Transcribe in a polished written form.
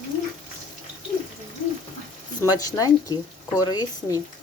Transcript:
Смачненькі, корисні.